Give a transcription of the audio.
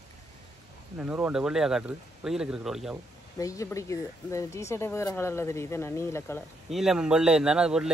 என்ன நுறுவண்ட வெள்ளையாக காட்டுது, வெயிலுக்கு இருக்கிற வழியாவும். வெய்ய பிடிக்குது. இந்த டிஷர்ட்டே வேறு கலரில் தெரியுது, நான் நீல கலர். நீலமும் வெள்ளை இருந்தாலும் அது வெள்ளை.